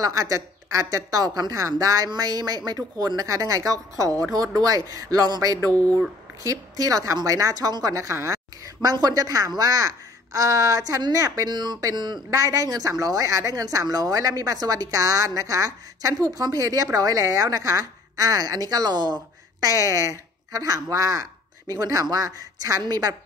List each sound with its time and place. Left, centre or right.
0.0 s speech: right
5.7 s speech: centre
6.4 s speech: right
8.9 s speech: right
11.4 s speech: right
12.3 s speech: right
19.6 s speech: right